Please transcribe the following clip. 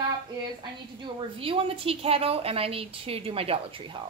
Up is I need to do a review on the tea kettle and I need to do my Dollar Tree haul.